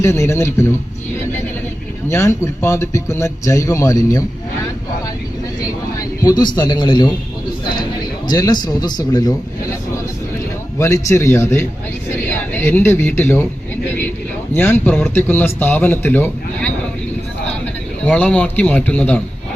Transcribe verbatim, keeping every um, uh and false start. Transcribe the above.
നിലനിൽപ്പിനും ഞാൻ ഉൽപ്പാദിപ്പിക്കുന്ന ജൈവമാലിന്യം പൊതുസ്ഥലങ്ങളിലോ ജലസ്രോതസ്സുകളിലോ വലിച്ചെറിയാതെ എൻ്റെ വീട്ടിലോ ഞാൻ പ്രവർത്തിക്കുന്ന സ്ഥാപനത്തിലോ വളമാക്കി മാറ്റുന്നതാണ്.